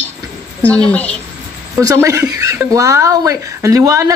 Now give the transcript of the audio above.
Saan niyo pa yung Unsa may Wow, may ang liwanag.